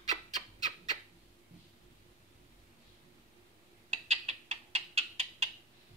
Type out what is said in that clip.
(no speech)